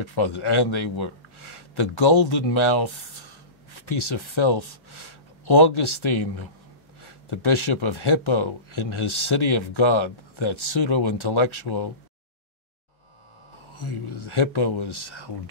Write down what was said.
Fathers, and they were. The golden mouth piece of filth, Augustine, the Bishop of Hippo, in his City of God, that pseudo-intellectual, Hippo was